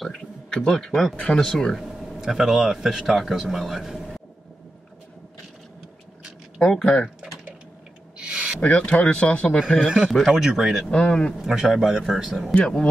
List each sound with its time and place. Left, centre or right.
0.0 s speech: centre
2.0 s speech: centre
6.6 s speech: centre
8.2 s a sound: right
8.5 s speech: left
9.8 s speech: centre
10.9 s speech: centre
11.3 s speech: centre
12.5 s speech: centre